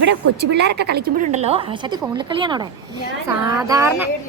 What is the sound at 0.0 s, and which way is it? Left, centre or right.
A woman's voice, right.